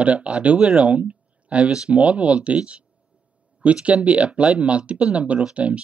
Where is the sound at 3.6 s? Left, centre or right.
Right.